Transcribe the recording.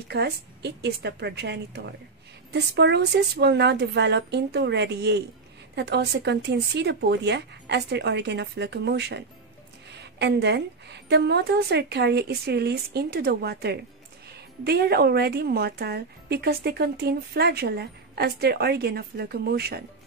Because it is the progenitor. The sporocyst will now develop into rediae that also contains pseudopodia as their organ of locomotion. And then, the motile cercaria is released into the water. They are already motile because they contain flagella as their organ of locomotion.